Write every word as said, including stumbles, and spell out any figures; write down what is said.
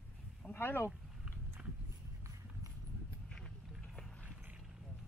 Không thấy luôn.